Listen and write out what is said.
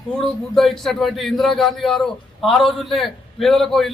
కూడు గుడ్డ ఇచ్చినటువంటి ఇందిరాగాంధీ గారు ఆ రోజుల్నే పేదలకు.